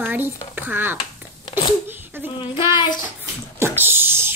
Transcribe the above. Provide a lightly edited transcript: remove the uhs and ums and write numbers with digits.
Body popped. Oh my gosh.